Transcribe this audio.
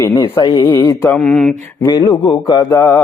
సైతం వెలుగు కదా.